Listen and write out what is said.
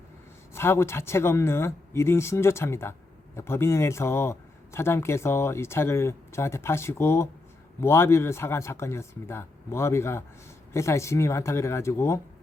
사고 자체가 없는 1인 신조차입니다. 법인에서 사장님께서 이 차를 저한테 파시고 모하비를 사간 사건이었습니다. 모하비가 회사에 짐이 많다 그래가지고.